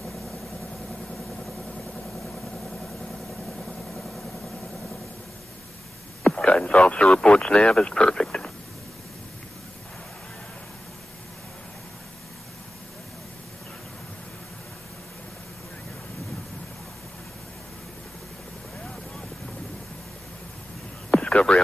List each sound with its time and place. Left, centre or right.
3.6 s vehicle: centre
6.2 s radio: centre
7.2 s speech: left
21.1 s a sound: left